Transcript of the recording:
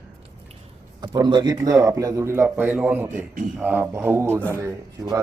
आपण बघितलं, आपल्या जोडीला पैलवान होते, भाऊ झाले शिवराज.